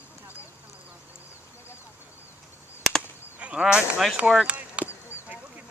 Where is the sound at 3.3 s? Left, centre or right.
Centre.